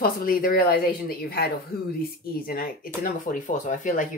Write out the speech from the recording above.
Possibly the realization that you've had of who this is, and it's a number 44, so I feel like